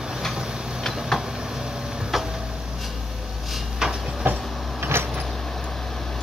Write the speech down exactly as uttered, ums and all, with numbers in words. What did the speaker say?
(no speech)